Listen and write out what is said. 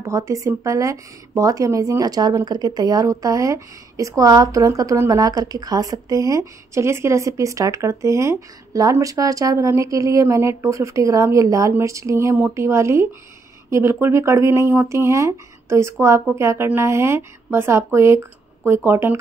बहुत ही सिंपल है, बहुत ही अमेजिंग अचार बन करके तैयार होता है। इसको आप तुरंत का तुरंत बना करके खा सकते हैं। चलिए इसकी रेसिपी स्टार्ट करते हैं। लाल मिर्च का अचार बनाने के लिए मैंने 250 ग्राम ये लाल मिर्च ली है, मोटी वाली। ये बिल्कुल भी कड़वी नहीं होती हैं। तो इसको आपको क्या करना है, बस आपको एक कोई कॉटन